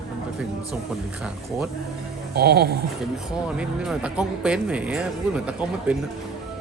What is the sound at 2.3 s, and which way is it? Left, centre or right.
Speech, right.